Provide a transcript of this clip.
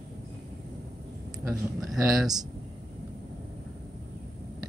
There's one that has.